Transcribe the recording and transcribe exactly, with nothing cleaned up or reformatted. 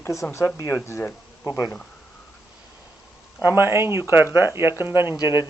Kısımsa biyodizel bu bölüm. Ama en yukarıda yakından incelediğimiz.